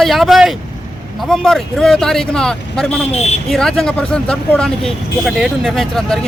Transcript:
50 November 20వ తారీఖున మరి మనము ఈ రాజ్యాంగ పరిషత్ జరుపుకోవడానికి ఒక డేటు నిర్ణయించడం జరిగింది.